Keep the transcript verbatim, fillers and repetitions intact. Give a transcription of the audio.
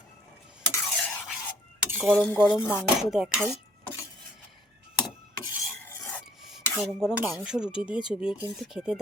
গরম গরম মাংস দেখাই। গরম গরম মাংস রুটি দিয়ে চুবিয়ে কিন্তু খেতে।